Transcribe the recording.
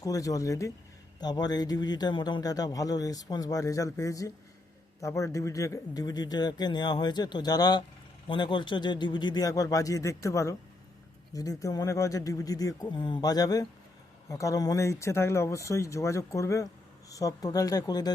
করেছি অলরেডি। তারপর এই ডিভিডিটায় মোটামুটি একটা ভালো রেসপন্স বা রেজাল্ট পেয়েছি। তারপরে ডিভিডিটাকে নেওয়া হয়েছে। তো যারা মনে করছো যে ডিভিডি দিয়ে একবার বাজিয়ে দেখতে পারো, যদি কেউ মনে করো যে ডিভিডি দিয়ে বাজাবে, কারো মনে ইচ্ছে থাকলে অবশ্যই যোগাযোগ করবে, সব টোটালটাই করে দেওয়ার।